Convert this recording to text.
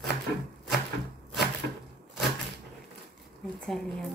მე ძალიან.